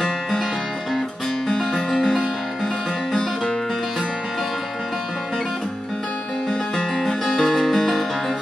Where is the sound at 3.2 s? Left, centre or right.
Left.